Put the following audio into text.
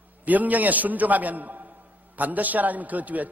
명령에 순종하면 반드시 하나님 그 뒤에